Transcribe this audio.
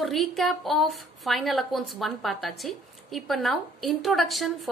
Recap of final accounts 1 பார்த்தாச்சு. இப்போ now introduction.